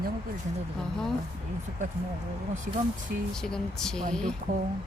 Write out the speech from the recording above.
냉장고 끓일 된다도 됩니다. 이 쑥 같은 거고, 이건 시금치, 시금치. 완두콩.